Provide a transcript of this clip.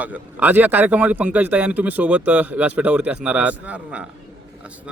आज या कार्यक्रमामध्ये पंकजाताई आणि तुम्ही सोबत व्यासपीठावरती असणार आहात. असणार ना, असणार.